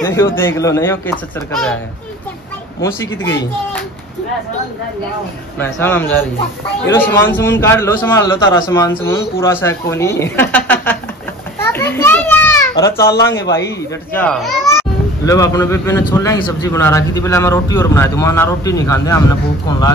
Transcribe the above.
यो देख लो ना, यो के चक्कर कर रहा है। मौसी कित गई? मैं साला जा रही है। ये लो सामान सुमान काट लो, संभाल लो तारा सामान सुमान पूरा सैक को नहीं। अरे चल लांगे भाई, डट जा। लो अपने बेबे ने छोले की सब्जी बना रखी थी, पहले मैं रोटी और बना दूं, माना रोटी नहीं खाते, हमने भूख कौन ला।